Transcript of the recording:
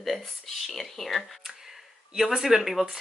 This shade here. You obviously wouldn't be able to